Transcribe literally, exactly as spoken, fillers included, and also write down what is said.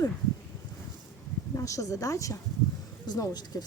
Наша задача, знову ж таки,